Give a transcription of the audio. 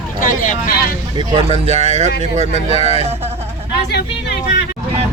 การแอบถ่าย มีคนบรรยายครับ มีคนบรรยาย เอาเซลฟี่หน่อยค่ะ